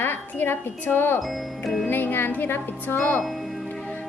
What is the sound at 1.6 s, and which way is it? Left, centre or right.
Speech, centre.